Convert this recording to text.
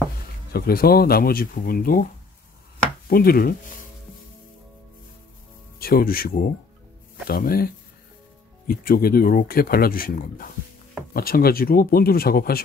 자, 그래서 나머지 부분도 본드를 채워주시고, 그 다음에 이쪽에도 이렇게 발라주시는 겁니다. 마찬가지로 본드로 작업하셔.